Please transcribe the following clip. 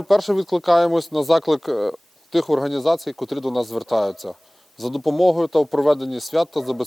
Перше відкликаємось на заклик тих організацій, котрі до нас звертаються за допомогою та у проведенні свят та забезпеченні.